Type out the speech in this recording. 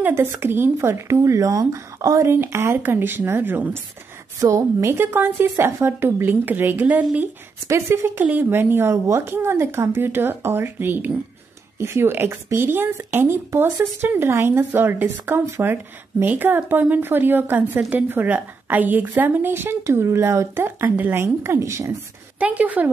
At the screen for too long or in air conditioner rooms. So make a conscious effort to blink regularly, specifically when you are working on the computer or reading. If you experience any persistent dryness or discomfort, make an appointment for your consultant for an eye examination to rule out the underlying conditions. Thank you for